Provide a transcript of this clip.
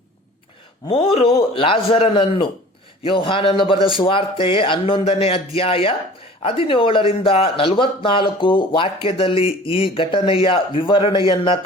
ಮೂರು, ಲಾಜರನನ್ನು. ಯೋಹಾನನು ಬರೆದ ಸುವಾರ್ತೆ 11ನೇ ಅಧ್ಯಾಯ 17ರಿಂದ 44 ವಾಕ್ಯದಲ್ಲಿ ಈ ಘಟನೆಯ ವಿವರಣೆಯನ್ನ.